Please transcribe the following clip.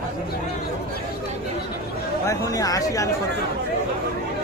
ভাই উনি 80, আমি 70।